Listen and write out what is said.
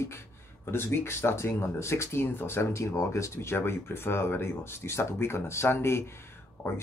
For this week, starting on the 16th or 17th of August, whichever you prefer, whether you start the week on a Sunday or you